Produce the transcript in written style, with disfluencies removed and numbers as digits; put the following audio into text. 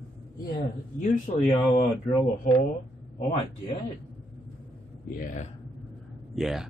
Yeah, usually I'll drill a hole. Oh, I did. Yeah. Yeah.